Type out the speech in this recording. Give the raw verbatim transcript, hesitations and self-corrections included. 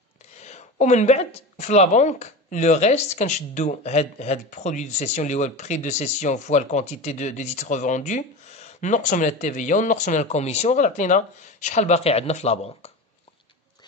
ومن بعد في la banque le reste كنشدو هاد هاد ال produit de cession اللي هو ال prix de cession fois ال quantité de des titres vendus، نقصو من ال T V A ونقصو من ال commission، غتعطينا شحال باقي عندنا في la banque.